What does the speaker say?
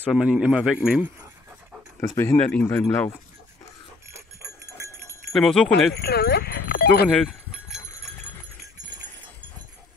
Soll man ihn immer wegnehmen. Das behindert ihn beim Lauf. Limo, such und hilf. Such und hilf.